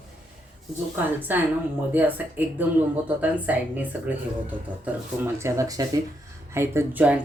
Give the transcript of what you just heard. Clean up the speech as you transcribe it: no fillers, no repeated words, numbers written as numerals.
जो खालचा आहे ना, मध्ये असा एकदम लोंबत होता आणि साईडने सगळं हे होत होतं. तर तुम्हाला लक्षात येईल, हा इथं जॉईंट.